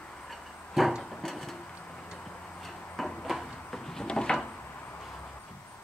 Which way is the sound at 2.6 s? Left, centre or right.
Centre.